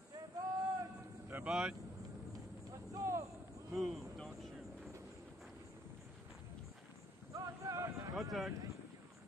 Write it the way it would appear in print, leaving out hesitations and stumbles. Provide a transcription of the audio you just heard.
Stand by. Stand by. Assault. Move, don't shoot. Contact. Contact.